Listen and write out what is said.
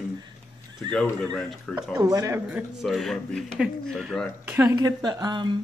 To go with the ranch croutons. Whatever. So it won't be so dry. Can I get the